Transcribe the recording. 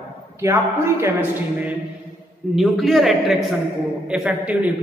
कि आप पूरी केमिस्ट्री में न्यूक्लियर अट्रैक्शन को, इफेक्टिव।